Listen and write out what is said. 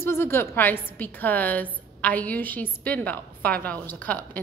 This was a good price because I usually spend about $5 a cup.